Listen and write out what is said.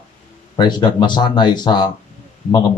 praise God, masanay sa mga.